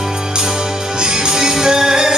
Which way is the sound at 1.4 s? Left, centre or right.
Centre.